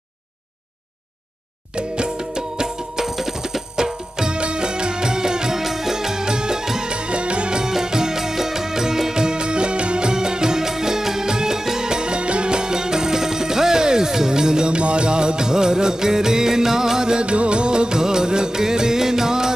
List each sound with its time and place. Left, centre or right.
1.8 s music: right; by 3.6 s centre
3.7 s music: right
5.6 s music: centre; by 6.6 s right
6.6 s music: centre
6.9 s music: right
7.6 s music: right
17.2 s music: right; by 19.5 s centre